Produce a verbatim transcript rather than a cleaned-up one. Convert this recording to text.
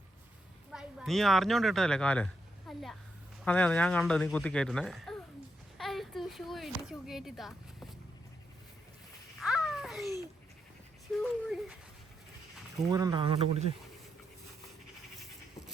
Bye bye. നീ അറിഞ്ഞോണ്ട് ഇട്ടതല്ലേ കാല്? അല്ല. അതെ അതെ, ഞാൻ കണ്ടത് നീ കുത്തി കയറ്റുന്നേ. ഷൂ ഇട്ട് ഷൂ കേട്ടിട്ടാ. ഷൂ. ദൂരണ്ടാ, അങ്ങോട്ട് കുടിച്ച്.